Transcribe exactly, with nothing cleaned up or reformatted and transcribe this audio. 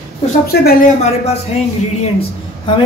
तो सबसे पहले हमारे पास है इंग्रेडिएंट्स। हमें।